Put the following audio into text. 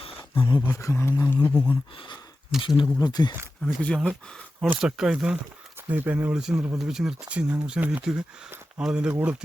നമ്മൾ പതുക്കെ നടന്ന് നടന്ന് പോവാണ്. മനുഷ്യന്റെ കൂടെ എത്തി. എനിക്ക് ആൾ അവിടെ സ്റ്റക്കായത്. ഇപ്പം എന്നെ വിളിച്ച് നിർബന്ധിപ്പിച്ച് നിർത്തിച്ച് ഞാൻ കുറച്ച് വെയിറ്റ് ചെയ്ത് ആളതിന്റെ കൂടെ എത്തി.